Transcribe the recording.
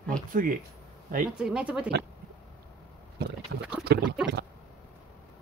まつげ。はい。まつげ、目つぶって。